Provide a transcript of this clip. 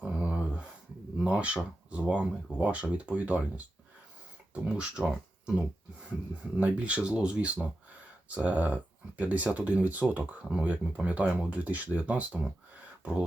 Наша з вами, ваша відповідальність. Тому що, ну, найбільше зло, звісно, це 51%. Ну, як ми пам'ятаємо, у 2019-му.